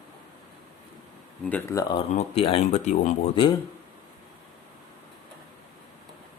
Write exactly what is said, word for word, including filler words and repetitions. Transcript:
இந்த இடத்துல அறுநூற்றி ஐம்பத்தி ஒம்பது.